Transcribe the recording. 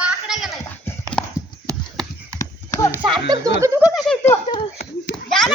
सार्थक, दोघं दोघं कसं येतो?